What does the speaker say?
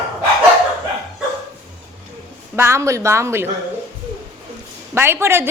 బాంబులు బాంబులు, భయపడొద్దు.